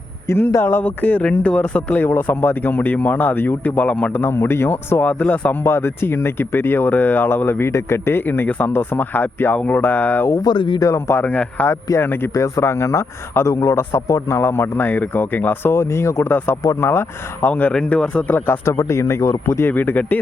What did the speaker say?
இந்த அளவுக்கு 2 வருஷத்தில் இவ்வளோ சம்பாதிக்க முடியுமானா அது யூடியூப்பால் மட்டும்தான் முடியும். ஸோ அதில் சம்பாதிச்சு இன்றைக்கி பெரிய ஒரு அளவில் வீடு கட்டி இன்றைக்கி சந்தோஷமாக ஹாப்பியாக அவங்களோட ஒவ்வொரு வீடியோவிலும் பாருங்கள், ஹாப்பியாக இன்றைக்கி பேசுகிறாங்கன்னா அது உங்களோட சப்போர்ட்னால மட்டும்தான் இருக்குது, ஓகேங்களா? ஸோ நீங்கள் கொடுத்த சப்போர்ட்னால அவங்க 2 வருஷத்தில் கஷ்டப்பட்டு இன்றைக்கி ஒரு புதிய வீடு கட்டி.